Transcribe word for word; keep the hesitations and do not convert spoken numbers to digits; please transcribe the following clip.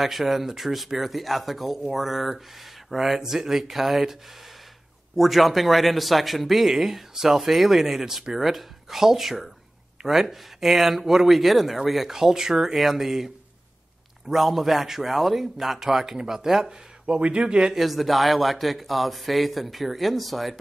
The true spirit, the ethical order, right? Sittlichkeit. We're jumping right into section B, self-alienated spirit, culture, right? And what do we get in there? We get culture and the realm of actuality, not talking about that. What we do get is the dialectic of faith and pure insight.